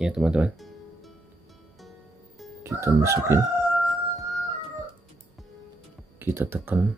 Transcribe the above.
Ya teman-teman, kita masukin, kita tekan.